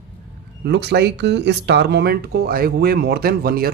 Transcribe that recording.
Looks like इस टार moment को आए हुए more than 1 year.